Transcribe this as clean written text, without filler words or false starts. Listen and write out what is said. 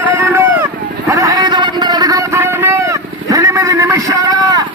1500 అడుగుల దూరాన్ని 8 నిమిషాల.